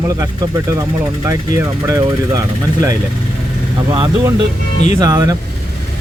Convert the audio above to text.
നമ്മൾ കഷ്ടപ്പെട്ട് നമ്മൾ ഉണ്ടാക്കിയ നമ്മുടെ ഒരിതാണ്, മനസ്സിലായില്ലേ? അപ്പോൾ അതുകൊണ്ട് ഈ സാധനം.